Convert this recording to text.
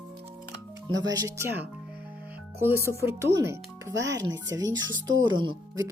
Нове життя. Колесо фортуни повернеться в іншу сторону від.